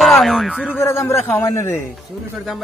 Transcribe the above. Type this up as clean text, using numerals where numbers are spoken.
চুরি করে জাম্বুরা খাওয়া মানে রে। চুরি করে।